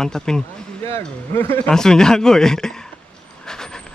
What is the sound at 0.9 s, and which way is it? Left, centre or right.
Speech, left.